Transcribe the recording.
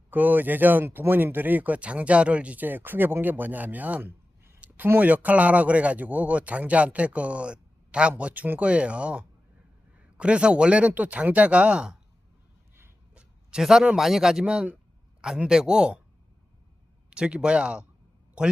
그 예전 부모님들이 그 장자를 이제 크게 본 게 뭐냐면 부모 역할을 하라 그래가지고 그 장자한테 그 다 뭐 준 거예요. 그래서 원래는 또 장자가 재산을 많이 가지면 안 되고 저기 뭐야.